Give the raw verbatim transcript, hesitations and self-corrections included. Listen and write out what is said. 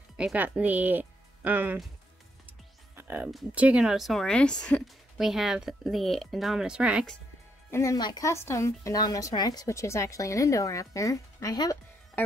We've got the um, uh, Giganotosaurus. We have the Indominus Rex. And then my custom Indominus Rex, which is actually an Indoraptor. I have a